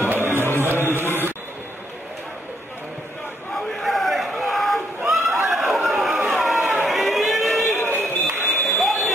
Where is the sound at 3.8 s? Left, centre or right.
Centre.